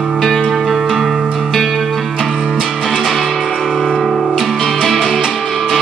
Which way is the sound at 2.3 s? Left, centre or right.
Centre.